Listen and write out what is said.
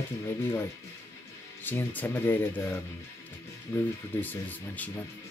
Maybe like she intimidated movie producers when she went.